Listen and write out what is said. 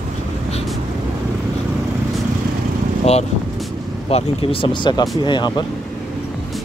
और पार्किंग की भी समस्या काफ़ी है यहाँ पर।